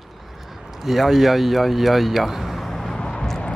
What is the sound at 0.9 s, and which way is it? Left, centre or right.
Speech, centre.